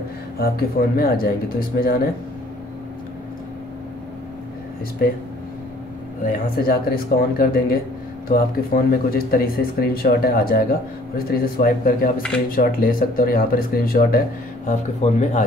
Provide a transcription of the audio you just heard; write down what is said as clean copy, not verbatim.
आपके फ़ोन में आ जाएंगे। तो इसमें जाना है, इस पर यहाँ से जाकर इसको ऑन कर देंगे तो आपके फ़ोन में कुछ इस तरीके से स्क्रीनशॉट है आ जाएगा और इस तरीके से स्वाइप करके आप स्क्रीनशॉट ले सकते हो और यहाँ पर स्क्रीनशॉट है आपके फ़ोन में आ।